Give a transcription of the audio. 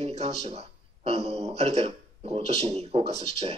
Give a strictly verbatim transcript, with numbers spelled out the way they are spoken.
に関しては、あの、ある程度こう女子にフォーカスして。